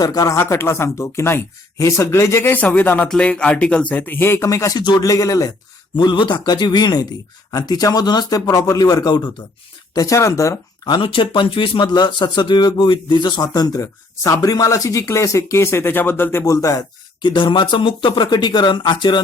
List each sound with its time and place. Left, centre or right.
0.0 s speech: left
0.3 s speech: left
4.8 s speech: left
6.0 s speech: left
9.9 s speech: left
10.8 s speech: left
13.4 s speech: left
16.4 s speech: left
17.2 s speech: left